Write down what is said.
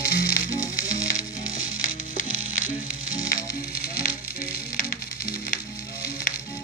(no speech)